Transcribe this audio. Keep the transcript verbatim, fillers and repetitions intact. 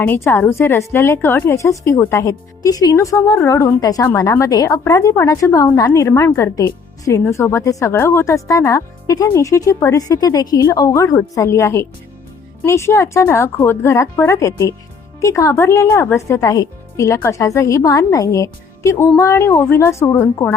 आणि चारूचे रचलेले कट यशस्वी होत आहेत. ती श्रीनूसमोर रडून त्याच्या मनामध्ये अपराधीपणाची भावना निर्माण करते. श्रीनूसोबत हे सगळं होत असताना तिथे निशीची परिस्थिती देखील अवघड होत चालली आहे. निशी अचानक होत घरात परत येते. ती घाबरलेल्या अवस्थेत आहे. तिला कशाचंही भान नाहीये. ती उमा आणि ओवीला सोडून कोणा.